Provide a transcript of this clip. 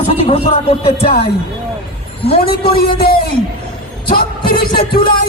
কর্মসূচি ঘোষণা করতে চাই। মনে করিয়ে দেই, 36শে জুলাই।